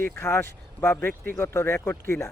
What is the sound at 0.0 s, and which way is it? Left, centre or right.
Speech, left.